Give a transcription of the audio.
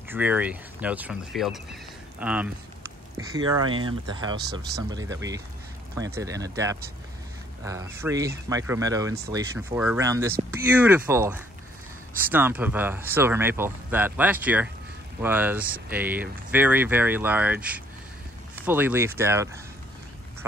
Dreary notes from the field. Here I am at the house of somebody that we planted an adapt free micromeadow installation for around this beautiful stump of a silver maple that last year was a very, very large, fully leafed out,